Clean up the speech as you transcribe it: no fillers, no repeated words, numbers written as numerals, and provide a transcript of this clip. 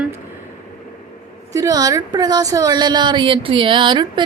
திரு அருட்பிரகாச வள்ளலார் இயற்றிய.